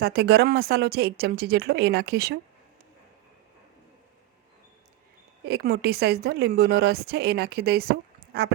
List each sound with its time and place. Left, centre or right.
0.0 s speech: right
5.5 s speech: right